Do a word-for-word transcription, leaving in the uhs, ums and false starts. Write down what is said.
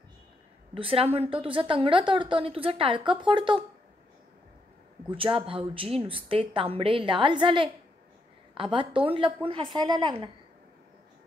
दुसरा म्हणतो, तुझं तंगडं तोडतो आणि तुझं टाळकं फोडतो. गुजा भाऊजी नुसते तांबडे लाल झाले. आबा तोंड लपून हसायला लागला.